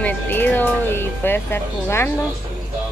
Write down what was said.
Metido y puede estar jugando.